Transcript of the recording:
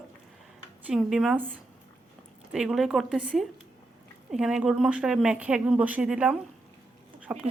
চিংড়ি মাছ, তো এগুলোই করতেছি। এখানে গরুর মাংসটাকে মেখে একদম বসিয়ে দিলাম সব।